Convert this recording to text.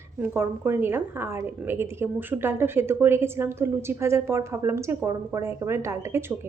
গরম করে নিলাম। আর এদিকে মুসুর ডালটাও সেদ্ধ করে রেখেছিলাম, তো লুচি ভাজার পর ভাবলাম যে গরম করে একেবারে ডালটাকে ছকে।